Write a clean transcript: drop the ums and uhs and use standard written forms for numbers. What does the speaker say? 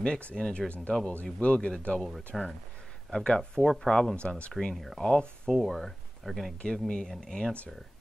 Mix integers and doubles, you will get a double return. I've got four problems on the screen here. All four are going to give me an answer.